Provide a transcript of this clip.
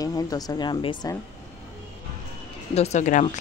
हैं 200 ग्राम बेसन, 200 ग्राम।